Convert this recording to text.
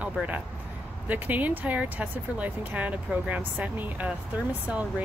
Alberta. The Canadian Tire Tested for Life in Canada program sent me a Thermacell